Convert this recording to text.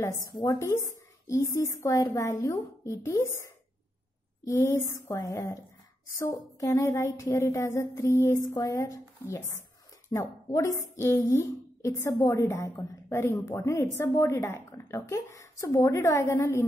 Plus what is EC square value? It is A square. So can I write here it as a 3A square? Yes. Now what is AE? It's a body diagonal. Very important. It's a body diagonal. Okay. So body diagonal in